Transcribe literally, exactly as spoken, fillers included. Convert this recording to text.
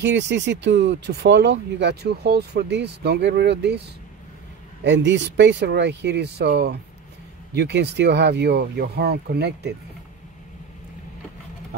Here is easy to, to follow. You got two holes for this. Don't get rid of this. And this spacer right here is so you can still have your, your horn connected.